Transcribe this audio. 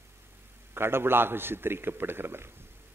கடவுளாக சித்தரிக்கப்படுகிறவர்.